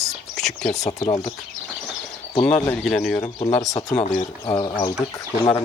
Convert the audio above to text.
Küçükken satın aldık. Bunlarla ilgileniyorum. Bunları satın aldık. Bunların